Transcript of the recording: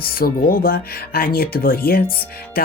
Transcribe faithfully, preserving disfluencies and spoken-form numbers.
Слово, а не Творец.